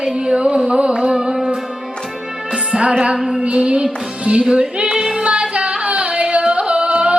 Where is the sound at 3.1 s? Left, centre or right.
Centre.